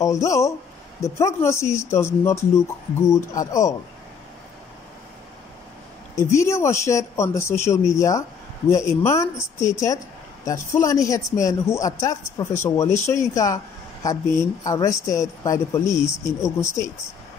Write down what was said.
Although the prognosis does not look good at all. A video was shared on the social media where a man stated that Fulani herdsmen who attacked Professor Wole Soyinka had been arrested by the police in Ogun State.